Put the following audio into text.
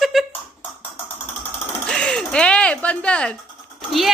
ए बंदर। ये।